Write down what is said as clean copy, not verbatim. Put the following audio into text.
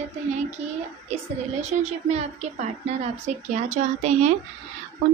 हैं कि इस रिलेशनशिप में आपके पार्टनर आपसे क्या चाहते हैं। उन।